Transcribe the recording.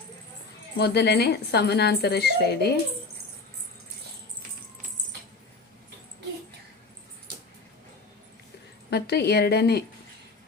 ಮೊದಲನೇ ಸಮಾನಾಂತರ ಶ್ರೇಣಿ ಮತ್ತು ಎರಡನೇ.